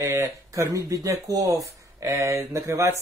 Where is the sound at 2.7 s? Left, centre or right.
Right.